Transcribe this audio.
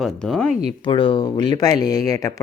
వద్దు. ఇప్పుడు ఉల్లిపాయలు వేగేటప్పుడు.